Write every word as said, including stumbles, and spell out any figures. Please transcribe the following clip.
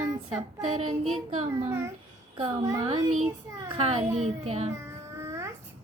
सप्तरंगी कमान, कमानी खाली त्या.